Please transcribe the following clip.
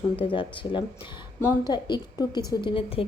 শুনতে যাচ্ছিলাম। মনটা একটু কিছুদিনের থেকে।